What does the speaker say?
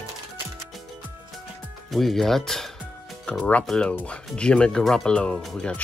We got Garoppolo, Jimmy Garoppolo. We got